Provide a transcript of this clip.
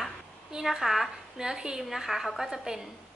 นี่นะคะ เนื้อครีมนะคะเขาก็จะเป็น